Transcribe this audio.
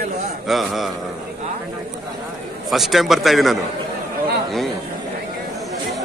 ಹಾ ಹಾ, first time ಬರ್ತಾ ಇದ್ದೀನಿ ನಾನು.